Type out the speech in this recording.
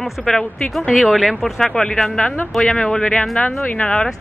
Súper agustico. Y digo, leen por saco al ir andando. Hoy ya me volveré andando y nada, ahora.